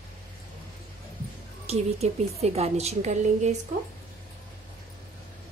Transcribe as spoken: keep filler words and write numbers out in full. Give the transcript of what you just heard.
Kiwi के piece से garnishing कर लेंगे इसको।